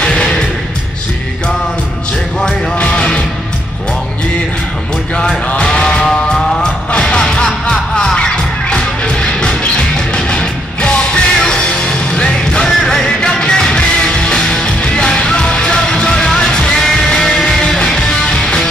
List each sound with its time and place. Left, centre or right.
0.0 s music: centre
2.4 s music: centre
5.1 s music: centre